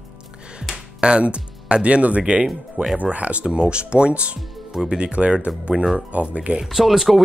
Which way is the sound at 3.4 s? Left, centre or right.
Right.